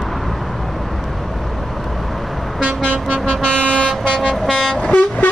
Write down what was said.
(no speech)